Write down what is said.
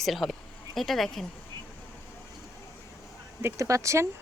হবে। এটা দেখেন, দেখতে পাচ্ছেন?